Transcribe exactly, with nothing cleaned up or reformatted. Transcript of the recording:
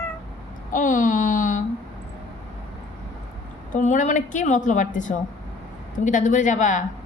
ও, তোর মনে মনে কি মতলব বাড়তেছ? তুমি কি দাদু বাড়ি যাবা?